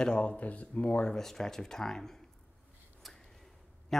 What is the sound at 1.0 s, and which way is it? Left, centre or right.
Speech, centre.